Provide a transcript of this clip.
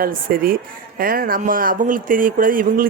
சரி, நம்ம அவங்களுக்கு தெரியக்கூடாது, இவங்களுக்கு.